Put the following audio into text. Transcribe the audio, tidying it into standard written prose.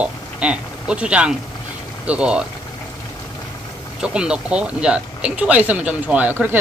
예, 고추장 그거 조금 넣고, 이제 땡초가 있으면 좀 좋아요. 그렇게.